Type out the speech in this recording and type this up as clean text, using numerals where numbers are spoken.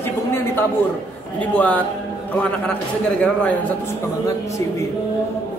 Cipung ini yang ditabur. Jadi buat kalau anak-anak kecil, gara-gara Rayyanza tuh suka banget seaweed.